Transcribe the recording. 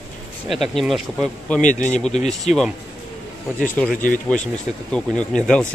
Я так немножко помедленнее буду вести вам. Вот здесь тоже 9,80 этот окунь вот мне дался.